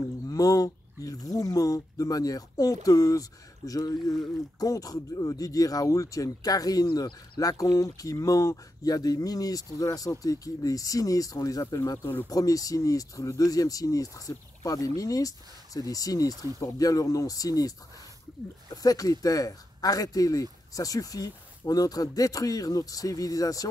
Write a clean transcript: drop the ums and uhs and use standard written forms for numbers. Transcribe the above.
Ment, il vous ment de manière honteuse. Contre Didier Raoult, il y a une Karine Lacombe qui ment. Il y a des ministres de la Santé, les sinistres, on les appelle maintenant le premier sinistre, le deuxième sinistre. C'est pas des ministres, c'est des sinistres. Ils portent bien leur nom, sinistre. Faites-les taire, arrêtez-les, ça suffit. On est en train de détruire notre civilisation.